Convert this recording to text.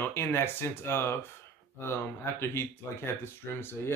In that sense of, after he like had the stream and say,